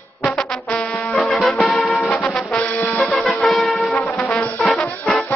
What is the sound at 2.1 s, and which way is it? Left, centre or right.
Brass instrument, centre.